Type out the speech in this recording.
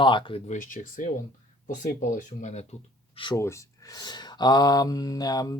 Знак від вищих сил. Он посипалось у мене тут щось.